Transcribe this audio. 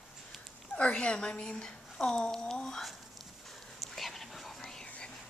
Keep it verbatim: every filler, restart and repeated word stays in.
Or him, I mean. Oh. Okay, I'm gonna move over here.